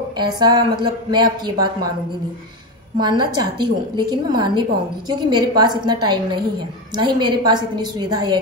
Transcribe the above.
ऐसा मतलब मैं आपकी ये बात मानूंगी नहीं, मानना चाहती हूँ लेकिन मैं मान नहीं पाऊंगी, क्योंकि मेरे पास इतना टाइम नहीं है, ना ही मेरे पास इतनी सुविधा है।